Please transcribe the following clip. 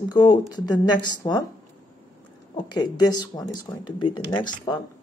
Go to the next one. Okay, this one is going to be the next one.